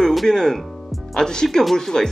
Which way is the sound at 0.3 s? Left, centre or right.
Left.